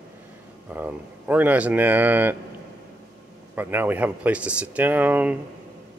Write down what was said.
Organizing that. But now we have a place to sit down.